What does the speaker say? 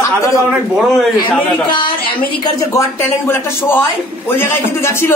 আদাটা অনেক বড় হয়ে গেছে। আমেরিকার যে গট ট্যালেন্ট বলে একটা শো হয়, ওই জায়গায় কিন্তু গেছিল।